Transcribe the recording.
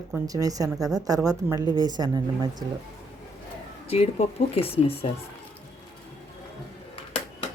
కొంచెం వేసాను కదా, తర్వాత మళ్ళీ వేసానండి మధ్యలో. జీడిపప్పు కిస్మిస్ వేస్తాను.